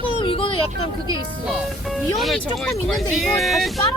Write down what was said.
이거는 약간 그게 있어. 위험이 조금 있는데 이거 다시 빨아.